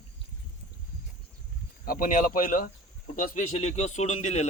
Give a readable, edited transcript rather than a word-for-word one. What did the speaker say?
आपण याला पहिलं फुटवा स्पेशल एक सोडून दिलेलं.